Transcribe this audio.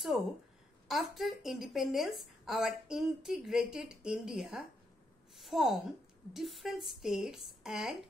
So, after independence, our integrated India formed different states and